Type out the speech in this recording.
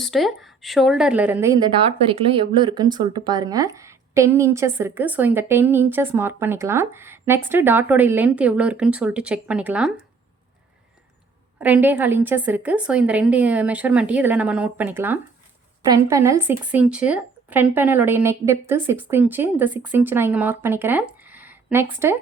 Next ஷோல்டர்லேருந்து இந்த dot வரைக்கும் எவ்வளோ இருக்குன்னு சொல்லிட்டு பாருங்கள். 10 இன்ச்சஸ் இருக்குது. ஸோ இந்த 10 இன்ச்சஸ் மார்க் பண்ணிக்கலாம். நெக்ஸ்ட்டு டாட்டோட லென்த் எவ்வளோ இருக்குன்னு சொல்லிட்டு செக் பண்ணிக்கலாம். 2.25 இன்ச்சஸ் இருக்குது. ஸோ இந்த ரெண்டு மெஷர்மெண்ட்டையும் இதில் நம்ம நோட் பண்ணிக்கலாம். Front panel 6 inch. Front பேனலோடைய neck depth 6 inch. இந்த 6 இன்ச்சு நான் இங்கே மார்க் பண்ணிக்கிறேன். நெக்ஸ்ட்டு.